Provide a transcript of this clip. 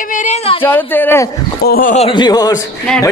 मेरे सारे। चल तेरे। और व्यूअर्स।